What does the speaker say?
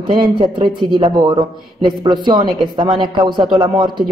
Contenenti attrezzi di lavoro. L'esplosione che stamane ha causato la morte di